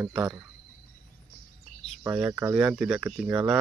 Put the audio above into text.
Supaya kalian tidak ketinggalan.